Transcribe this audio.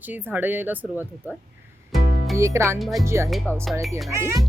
झाडं यायला सुरुवात होत आहे. ही एक रानभाजी आहे पावसाळ्यात येणारी.